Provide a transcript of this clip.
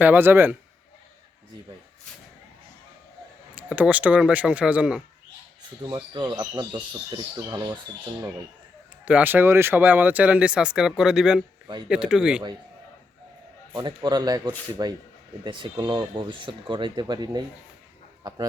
ভাই আবার যাবেন? জি ভাই। এত কষ্ট করেন ভাই সংসারের জন্য। শুধুমাত্র আপনার দর্শকদের একটু ভালোবাসার জন্য ভাই। তো আশা করি সবাই আমাদের চ্যানেলটি সাবস্ক্রাইব করে দিবেন। ভাই দয়া এতটুকুই। করে ভাই, অনেক পড়ালেখা করছি ভাই, এই দেশে কোনো ভবিষ্যৎ গড়াইতে পারি নাই। আপনার।